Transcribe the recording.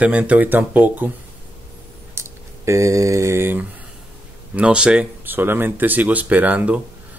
Hoy tampoco. No sé, solamente sigo esperando.